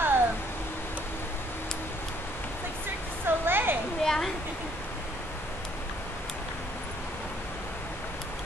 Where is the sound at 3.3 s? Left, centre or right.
Right.